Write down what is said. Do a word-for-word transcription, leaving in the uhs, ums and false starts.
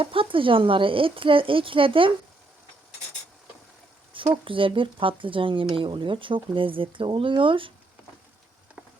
Patlıcanları etle, ekledim. Çok güzel bir patlıcan yemeği oluyor. Çok lezzetli oluyor.